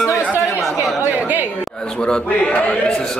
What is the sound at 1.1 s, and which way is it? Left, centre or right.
Chatter, right.